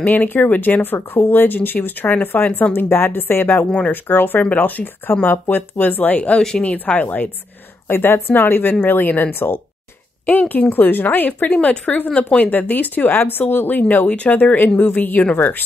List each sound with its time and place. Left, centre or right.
0.0 s a woman's voice: left
7.9 s a woman's voice: left
14.4 s speech: left